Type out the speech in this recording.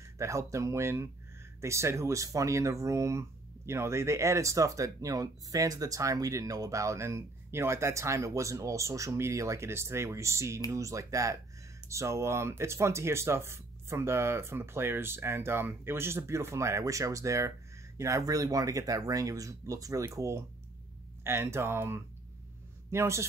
that helped them win. They said who was funny in the room. You know, they added stuff that, you know, fans at the time we didn't know about. And, you know, at that time it wasn't all social media like it is today where you see news like that. So it's fun to hear stuff from the players, and it was just a beautiful night. I wish I was there. You know, I really wanted to get that ring. It looked really cool. And, you know, it's just